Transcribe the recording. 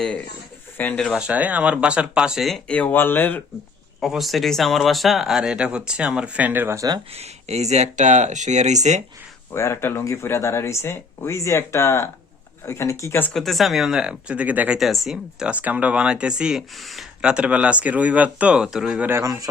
ফ্রেন্ডের বাসায়, আমার বাসার পাশে, এই ওয়ালের অপোজিট হইছে আমার বাসা, আর এটা হচ্ছে আমার ফ্রেন্ডের বাসা। এই যে একটা শুয়ে রইছে, ওই আর একটা লুঙ্গি পরে দাঁড়া রইছে, ওই যে একটা ওইখানে কি কাজ করতেছে আমি আপনাদেরকে দেখাইতে আসি। তো আজকে আমরা বানাইতেছি রাতের বেলা, আজকে রবিবার, তো রবিবারে এখন।